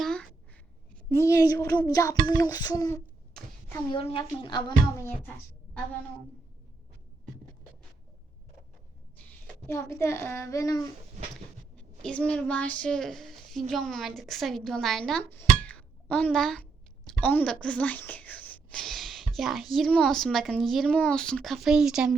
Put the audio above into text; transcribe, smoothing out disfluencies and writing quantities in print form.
Ya? Niye yorum yapmıyorsun? Tamam, yorum yapmayın. Abone olun yeter. Abone olun. Ya bir de benim İzmir Marşı videom vardı kısa videolardan. Onda 19 like. Ya 20 olsun, bakın 20 olsun, kafayı yiyeceğim.